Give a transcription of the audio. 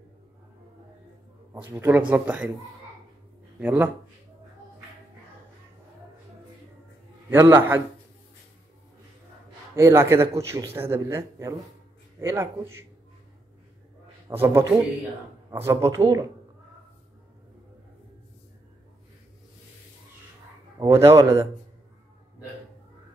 اظبطه لك ظبطه حلوة. يلا يلا يا حاج، اقلع كده الكوتشي واستهدى بالله. يلا اقلع الكوتشي، اظبطهولك اظبطهولك. هو ده ولا ده؟ ده.